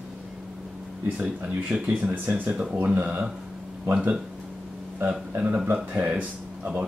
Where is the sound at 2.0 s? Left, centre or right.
Right.